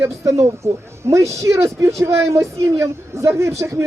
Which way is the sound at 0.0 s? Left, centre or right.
Right.